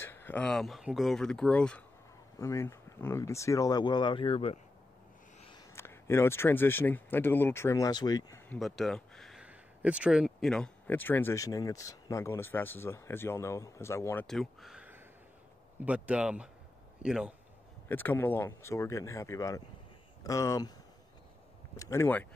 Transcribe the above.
We'll go over the growth. I mean, I don't know if you can see it all that well out here, but you know, it's transitioning. I did a little trim last week, but it's transitioning. It's not going as fast as y'all know, as I want it to. But you know, it's coming along, so we're getting happy about it. Anyway.